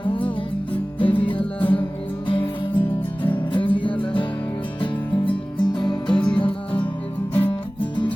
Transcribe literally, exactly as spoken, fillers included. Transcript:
Baby, I love you. Baby, I love you. Baby, I love you.